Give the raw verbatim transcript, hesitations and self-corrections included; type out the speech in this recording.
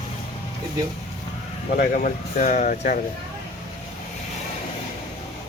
किती देऊ? मला का मला चा- चार द्या.